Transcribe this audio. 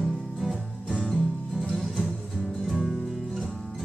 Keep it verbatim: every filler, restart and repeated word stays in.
(no speech)